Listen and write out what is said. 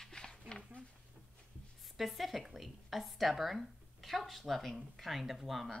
Specifically, a stubborn, couch-loving kind of llama.